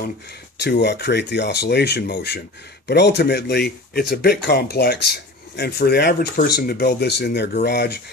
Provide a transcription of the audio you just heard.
To create the oscillation motion. But ultimately, it's a bit complex, and for the average person to build this in their garage,